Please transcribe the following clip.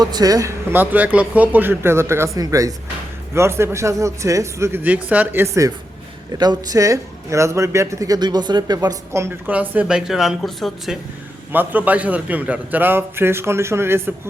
হচ্ছে মাত্র 1,65,000 টাকা asking price. Viewers, এ পাশে আছে হচ্ছে সুজুকি জিক্সার SF। এটা হচ্ছে রাজবাড়ী বিআরটি থেকে 2 বছরের পেপারস কমপ্লিট করা আছে। বাইকটা রান করছে হচ্ছে মাত্র 22,000 কিলোমিটার। যারা ফ্রেশ কন্ডিশনের SF।